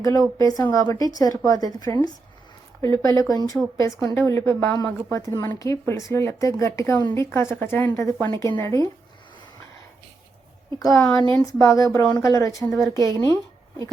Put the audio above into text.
ఎగ్గులో ఉప్పు వేసాం కాబట్టి సరిపోతుంది ఫ్రెండ్స్. ఉల్లిపాయలు కొంచెం ఉప్పు వేసుకుంటే ఉల్లిపాయ బాగా మగ్గిపోతుంది మనకి పులుసులో, లేకపోతే గట్టిగా ఉండి కచకచ ఉంటుంది పని కిందడి. ఇక ఆనియన్స్ బాగా బ్రౌన్ కలర్ వచ్చేంత వరకు వేగినాయి. ఇక.